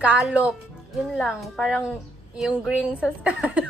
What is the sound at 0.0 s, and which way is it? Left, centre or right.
Speech, centre.